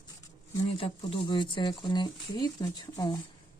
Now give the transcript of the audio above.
Мені так подобається, як вони квітнуть. О.